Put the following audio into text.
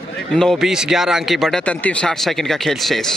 9-20, 11 अंक की बढ़त, अंतिम 60 सेकंड का खेल शेष।